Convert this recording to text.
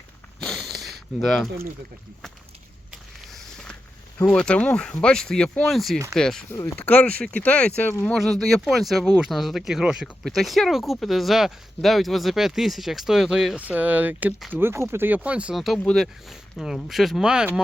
Да. То люди такі. От, тому, бачите, японці теж. Кажуть, що китайця можна японця бушна за такі гроші купити. Та хер ви купите за навіть от за 5 тисяч, як стоїть, то ви купите японця, на то буде щось.